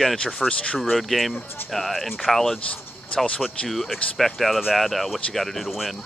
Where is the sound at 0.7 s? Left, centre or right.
Centre.